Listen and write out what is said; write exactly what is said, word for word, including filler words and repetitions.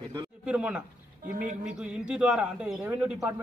చెప్పారు మొన్న ఈ మీకు మీకు ఇంటి ద్వారా అంటే రెవెన్యూ డిపార్ట్మెంట్.